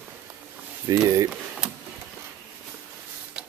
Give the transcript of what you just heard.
V8.